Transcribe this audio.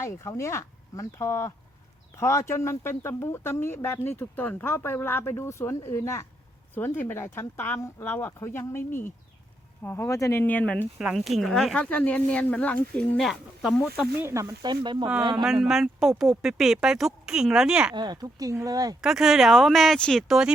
เขาเนี่ย มันพอจนมันเป็นตะบุตะมิแบบนี้ทุกต้นพอไปเวลาไปดูสวนอื่นน่ะ สวนที่ไม่ได้ทำตามเราอ่ะเขายังไม่มี อ๋อเขาก็จะเนียนๆเหมือนหลังกิ่งอย่างนี้ เขาจะเนียนๆเหมือนหลังจริงเนี่ยตะมุตะมิน่ะมันเต็มไปหมดเลย มันปูปีไปทุกกิ่งแล้วเนี่ย เออทุกกิ่งเลย ก็คือเดี๋ยวแม่ฉีดตัวที่